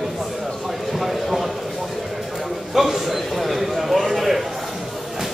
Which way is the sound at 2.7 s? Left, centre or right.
Centre.